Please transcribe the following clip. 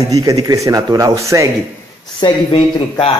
Dica de crescer natural, segue, segue, vem trincar.